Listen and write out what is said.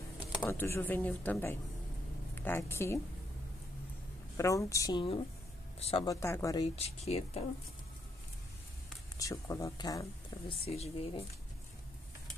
Quanto juvenil também. Tá aqui, prontinho. Só botar agora a etiqueta. Deixa eu colocar pra vocês verem.